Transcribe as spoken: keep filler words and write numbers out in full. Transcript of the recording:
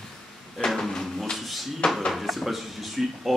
Euh, mon souci, euh, je ne sais pas si je suis.